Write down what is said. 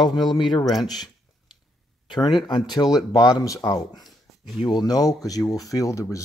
12 millimeter wrench. Turn it until it bottoms out. And you will know because you will feel the